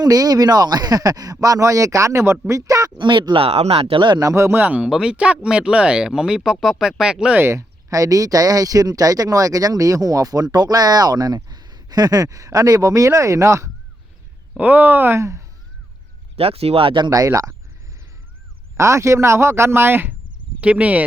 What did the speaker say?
ดีพี่น้อง บ้านพ่อใหญ่การนี่บ่มีจักเม็ดล่ะ อำนาจเจริญ อำเภอเมือง บ่มีจักเม็ดเลย บ่มีป๊อกๆแป๊กๆเลย ให้ดีใจให้ชื่นใจจักหน่อยก็ยังดี ฮู้ว่าฝนตกแล้วนั่นนี่ อันนี้บ่มีเลยเนาะ โอ้ย จักสิว่าจั่งใดล่ะ คลิปหน้าพ้อกันใหม่ คลิปนี้